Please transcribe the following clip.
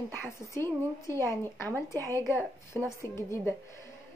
تحسسيه ان انت يعني عملتي حاجة في نفسك جديدة.